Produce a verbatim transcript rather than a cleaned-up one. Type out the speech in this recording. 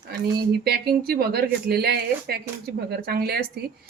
आणि ही पॅकिंगची भगर घेतलेली आहे. पॅकिंगची भगर चांगली असती.